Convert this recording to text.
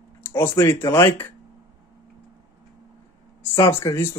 Ostavite like, subscribe isto.